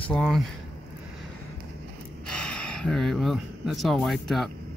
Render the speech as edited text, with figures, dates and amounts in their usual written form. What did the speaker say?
Long. All right, well, that's all wiped up.